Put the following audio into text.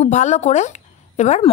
খুব ভালো করে এবার।